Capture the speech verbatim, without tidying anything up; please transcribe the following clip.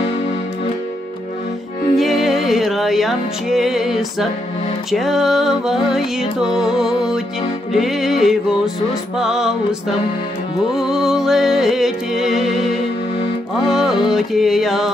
Nėra jam česa, čia vaitoti, lygu suspaustam gulėti. Atėję.